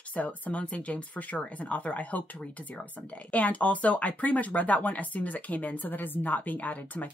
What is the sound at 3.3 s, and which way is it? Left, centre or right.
Speech, left.